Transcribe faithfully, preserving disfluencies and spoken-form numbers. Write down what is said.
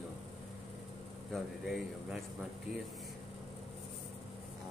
So today I brush my teeth.